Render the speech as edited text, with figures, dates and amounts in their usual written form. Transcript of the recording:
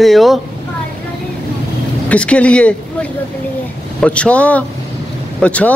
रहे हो? किसके लिए? मुर्गों के लिए। अच्छा।